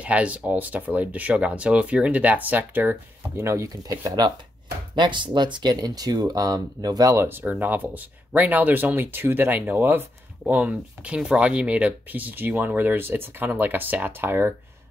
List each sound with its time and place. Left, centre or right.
0.0 s speech: centre; by 3.7 s right
3.8 s speech: right
4.9 s speech: right
7.2 s speech: right